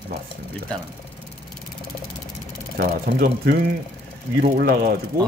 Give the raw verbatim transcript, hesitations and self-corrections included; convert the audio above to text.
맞습니다. 일단은. 자, 점점 등 위로 올라가가지고.